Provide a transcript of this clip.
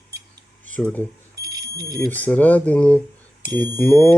Всюди. І всередині, і дно.